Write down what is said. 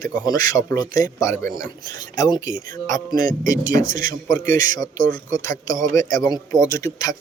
কখনো সফল হতে পারবেন না। এবং কি আপনি এই ডিএক্সএন সম্পর্কে সতর্ক থাকতে হবে এবং পজিটিভ থাকতে।